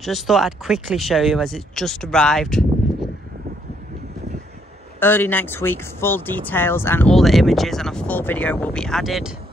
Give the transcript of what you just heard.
Just thought I'd quickly show you as it's just arrived. Early next week, full details and all the images and a full video will be added.